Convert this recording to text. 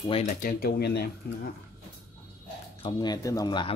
Quay là trơn tru nha anh em. Đó. Không nghe tiếng động lạ.